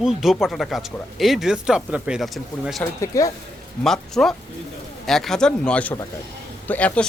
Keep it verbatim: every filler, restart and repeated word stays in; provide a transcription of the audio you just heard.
ফুল দোপাটাটা কাজ করা। এই ড্রেসটা আপনারা পেয়ে যাচ্ছেন পূর্ণিমা শাড়ি থেকে মাত্র এক হাজার নয়শো টাকায়। তো এত।